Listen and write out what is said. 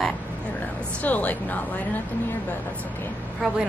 I don't know, it's still like not light enough in here, but that's okay. Probably